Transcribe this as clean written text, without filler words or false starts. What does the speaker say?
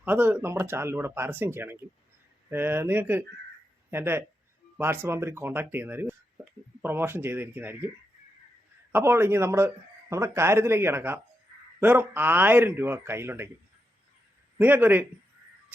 അത് നമ്മുടെ ചാനലിലൂടെ പരസ്യം ചെയ്യണമെങ്കിൽ നിങ്ങൾക്ക് എന്റെ വാട്സപ്പ് നമ്പറിൽ കോൺടാക്ട് ചെയ്യുന്നവർ പ്രൊമോഷൻ ചെയ്തിരിക്കുന്നതായിരിക്കും. അപ്പോൾ ഇനി നമ്മുടെ കാര്യത്തിലേക്ക് കിടക്കാം. വെറും 1000 രൂപ കയ്യിലുണ്ടെങ്കിൽ നിങ്ങൾക്കൊരു